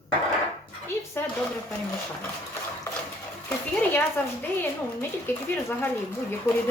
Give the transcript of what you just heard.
І все добре перемішаю. Кефір я завжди, ну не тільки кефір, взагалі будь-яку рідину.